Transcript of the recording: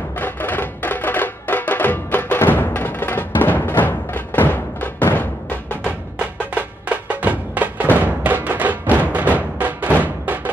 (no speech)